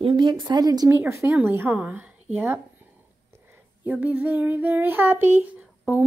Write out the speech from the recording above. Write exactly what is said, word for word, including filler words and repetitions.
You'll be excited to meet your family, huh? Yep. You'll be very, very happy. Oh.